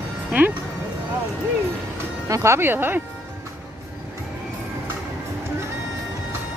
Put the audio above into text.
Son rápidos, ¿sabes?